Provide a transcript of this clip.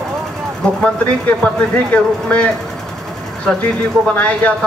मुख्यमंत्री के प्रतिनिधि के रूप में सचिव जी को बनाया गया था।